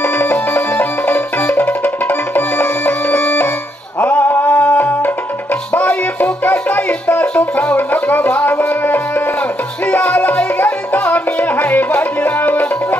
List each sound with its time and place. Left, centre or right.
0.0 s music: left